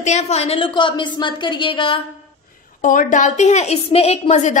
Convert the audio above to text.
हैं final look को आप मिस मत करिएगा। और डालते हैं इसमें एक मजेदार।